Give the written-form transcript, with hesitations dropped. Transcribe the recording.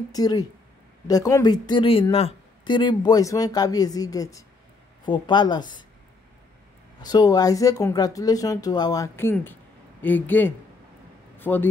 Three. There come be three now. Three boys when Kabiyesi get for palace. So I say congratulations to our king again for the.